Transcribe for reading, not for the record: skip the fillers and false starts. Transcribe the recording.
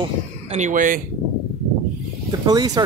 Anyway, the police are